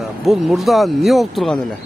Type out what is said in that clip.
Бул мурда эмне болуп турган эле?